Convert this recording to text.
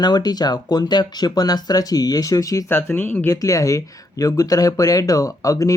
बनावटीच्या कोणत्या क्षेपणास्त्राची यशस्वी चाचणी घेतली आहे? योग्य उत्तर आहे पर्याय ड, अग्नी.